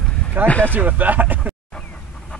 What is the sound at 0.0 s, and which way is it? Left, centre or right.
Vehicle, centre.